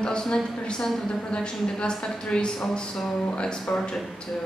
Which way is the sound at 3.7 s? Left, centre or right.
Left.